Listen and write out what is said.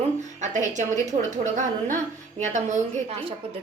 आता ह्याच्यामध्ये थोडं थोडं घालून ना मी आता मळून घेते अशा पद्धतीने.